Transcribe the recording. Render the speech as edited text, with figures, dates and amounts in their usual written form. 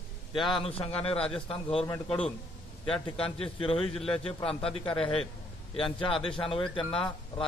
त्या अनुषंगाने राजस्थान गव्हर्नमेंटकडून त्या ठिकाणचे सिरोही जिल्ह्याचे प्रांताधिकारी आहेत यांच्या आदेशान्वये त्यांना.